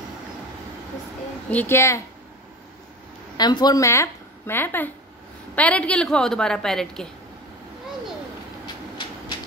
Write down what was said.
ये क्या है? M for map, map है। पैरेट के लिखवाओ दोबारा, पैरेट के।